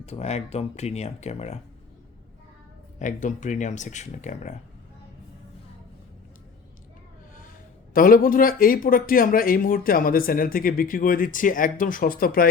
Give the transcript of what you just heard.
তো একদম premium camera, একদম প্রিমিয়াম সেকশনের ক্যামেরা। তাহলে বন্ধুরা, এই প্রোডাক্টটি আমরা এই মুহূর্তে আমাদের চ্যানেল থেকে বিক্রি করে দিচ্ছি একদম সস্তা।